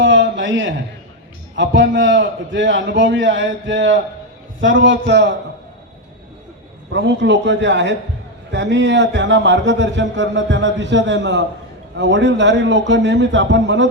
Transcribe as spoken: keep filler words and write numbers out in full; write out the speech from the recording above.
नाही आहे. आपण अ, जे अनुभवी आहेत, जे सर्वच अ, प्रमुख लोक जे आहेत, त्यांनी अ, त्यांना मार्गदर्शन करणं, त्यांना दिशा देणं, अ, वडीलधारी लोक नेहमीच आपण म्हणत.